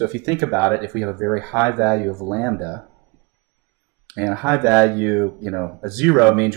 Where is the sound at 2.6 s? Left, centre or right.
Left.